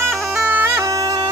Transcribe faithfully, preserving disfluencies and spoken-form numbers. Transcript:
(no speech)